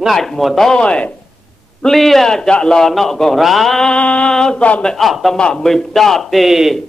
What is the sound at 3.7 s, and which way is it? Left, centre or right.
Speech, left.